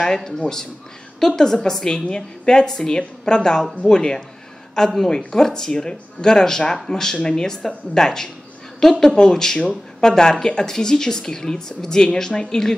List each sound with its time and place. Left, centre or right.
0.0 s a woman's voice: centre